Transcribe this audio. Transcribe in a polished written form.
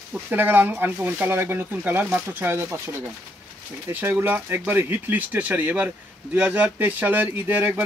প্রত্যেকটা colour uncommon colour, একবার নতুন কালার, মাত্র 6500 টাকা। এই শাড়িগুলো একবারে হিট লিস্টের শাড়ি। এবার 2023 সালের ঈদের একবার।